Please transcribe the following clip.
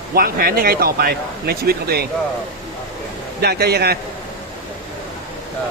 วางแผนยังไงต่อไปในชีวิตของตัวเอง อยากจะยังไง